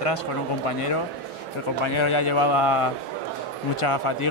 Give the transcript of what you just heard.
Atrás con un compañero, el compañero ya llevaba mucha fatiga.